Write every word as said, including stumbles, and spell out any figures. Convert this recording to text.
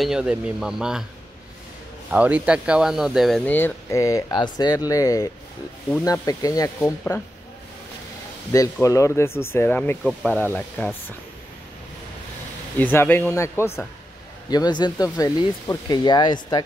De mi mamá. Ahorita acabamos de venir eh, a hacerle una pequeña compra del color de su cerámico para la casa. Y saben una cosa, yo me siento feliz porque ya está.